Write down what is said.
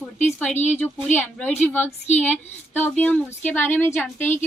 कुर्तीज पड़ी है जो पूरी एम्ब्रॉयडरी वर्क्स की है। तो अभी हम उसके बारे में जानते हैं कि।